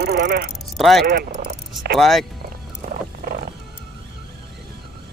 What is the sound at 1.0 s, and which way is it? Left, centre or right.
Speech, right.